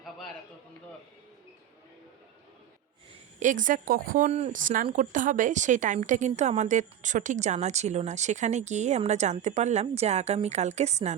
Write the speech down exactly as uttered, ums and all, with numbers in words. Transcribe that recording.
খাবার এত সুন্দর। এক্স্যাক্ট কখন স্নান করতে হবে সেই টাইমটা কিন্তু আমাদের সঠিক জানা ছিল না। সেখানে গিয়ে আমরা জানতে পারলাম যে আগামীকালকে স্নান।